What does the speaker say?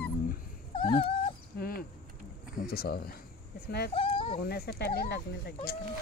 है ना? तो साफ है। इसमें होने से पहले लगने लग गया था।